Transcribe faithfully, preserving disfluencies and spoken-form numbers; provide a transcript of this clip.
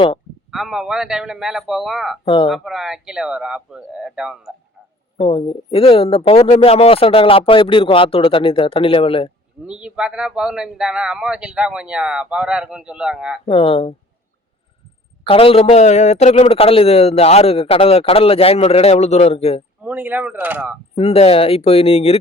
ஆமா, ஓதம் டைம்ல மேல போகும், ஆ. அப்புறம் கீழே வரும், அப்பு டவுன்ல. ஓகே. இது இந்த பௌர்ணமி அமாவாசைன்றாங்களா, அப்போ எப்படி இருக்கும் ஆத்தோட தண்ணி த- தண்ணி லெவலு? இன்னைக்கு பார்த்தோன்னா பௌர்ணமி தானே, அமாவாசையில தான் கொஞ்சம் பவரா இருக்கும்னு சொல்லுவாங்க. ஆ. கடல் ரொம்ப எத்தனை கிலோமீட்டர் கடல் இது? இந்த ஆறு கடல் கடல்ல ஜாயின் பண்ற இடம் எவ்வளவு தூரம் இருக்கு? மூணு கிலோமீட்டர் வரும். இந்த இப்போ நீங்க.